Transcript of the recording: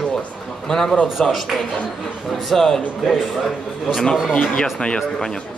Мы, наоборот, за что-то. За любовь. В основном. Ну, ясно, понятно.